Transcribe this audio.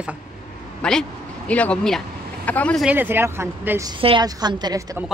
¿Vale? Y luego, mira, acabamos de salir del Cereal Hunter este, como